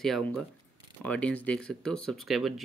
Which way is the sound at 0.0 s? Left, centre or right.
Centre.